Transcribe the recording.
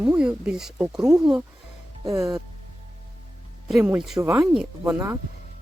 Більш округло. При мульчуванні вона